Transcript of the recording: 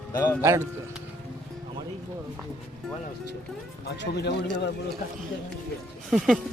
আর আমার এই বলা হচ্ছে আর ছবিটা উঠবে, আবার বলো কাকিটা এখানে শুয়ে আছে।